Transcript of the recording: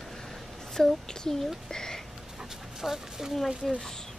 So cute. What is my juice?